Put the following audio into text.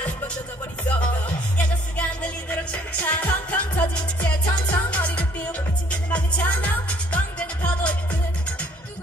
한번 젖어버린 썩어 야자수가 흔들리도록 춤춰. 텅텅 터진 축제 텅텅 머리를 비우고 미친 듯 음악을 쳐. 뻥되는 파도에 비트는.